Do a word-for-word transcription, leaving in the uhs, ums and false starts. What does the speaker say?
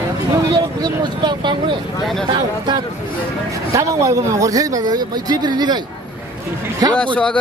तामाङ भएको। स्वागत।